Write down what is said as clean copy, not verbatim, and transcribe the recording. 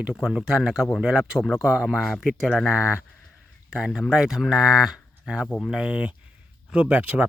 ทุกคนทุกท่านนะครับผมได้รับชมแล้วก็เอามาพิจารณา การทำไร่ทำนานะครับผมใน รูปแบบฉบับ